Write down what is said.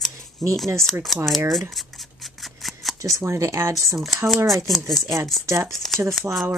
Neatness required. Just wanted to add some color. I think this adds depth to the flower.